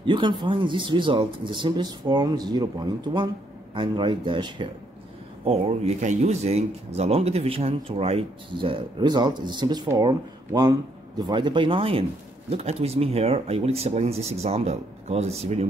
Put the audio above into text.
You can find this result in the simplest form 0.1 and write dash here. Or you can using the long division to write the result in the simplest form 1 divided by 9. Look at with me here, I will explain this example because it's very